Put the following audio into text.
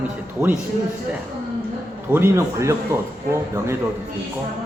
당시에 돈이 신인 시대야. 돈이면 권력도 얻고 명예도 얻을 수 있고.